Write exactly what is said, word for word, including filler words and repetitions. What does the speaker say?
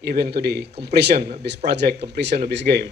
Even to the completion of this project, completion of this game.